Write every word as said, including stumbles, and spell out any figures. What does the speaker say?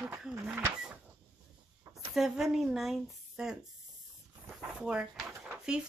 Look how nice. seventy-nine cents for fifty.